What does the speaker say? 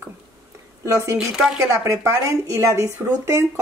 Los invito a que la preparen y la disfruten.